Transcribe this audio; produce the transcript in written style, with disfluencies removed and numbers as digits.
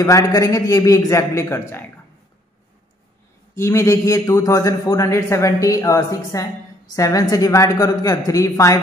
Divide करेंगे तो ये भी एग्जैक्टली कट जाएगा। ई में देखिए 2476 है, 7 से डिवाइड करो तो क्या 3 5।